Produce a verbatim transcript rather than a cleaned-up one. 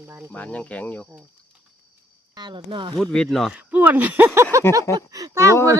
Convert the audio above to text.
บานยังแข็งอยู่ อาหลดเนาะ วุดวิดเนาะ ป่วน ทางพุ่น